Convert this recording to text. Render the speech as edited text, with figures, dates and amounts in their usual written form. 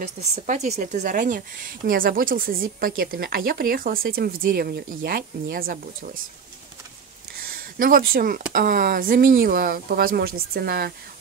Место ссыпать, если ты заранее не озаботился зип-пакетами. А я приехала с этим в деревню. Я не озаботилась. Ну, в общем, заменила по возможности на